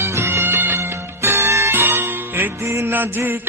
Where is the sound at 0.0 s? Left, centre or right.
Right.